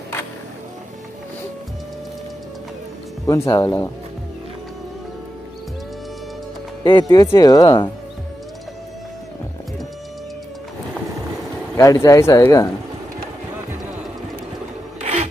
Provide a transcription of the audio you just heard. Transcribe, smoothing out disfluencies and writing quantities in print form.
कुन छ होला? ए त्यो चाहिँ हो, गाडी चाहिँ आइसक्यो।